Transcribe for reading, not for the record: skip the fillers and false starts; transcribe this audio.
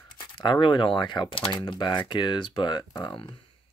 I really don't like how plain the back is, but